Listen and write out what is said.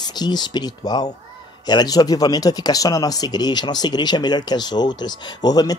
Mesquinha espiritual. Ela diz: o avivamento vai ficar só na nossa igreja, a nossa igreja é melhor que as outras, o avivamento.